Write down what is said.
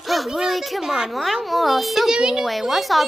Oh, really? Come on. Why? Oh, so boring. What's all